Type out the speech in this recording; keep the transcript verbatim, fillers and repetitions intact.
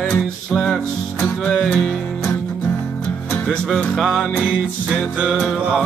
Slechts gedwee. Dus we gaan niet zitten.